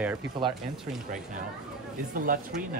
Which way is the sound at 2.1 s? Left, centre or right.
Right.